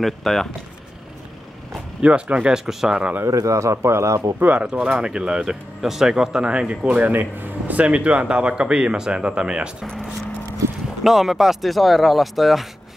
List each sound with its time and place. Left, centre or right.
0.0 s speech: centre
2.0 s speech: right
2.5 s speech: centre
3.4 s a man's voice: right
4.4 s speech: right
7.1 s speech: right; by 9.8 s centre
11.1 s speech: centre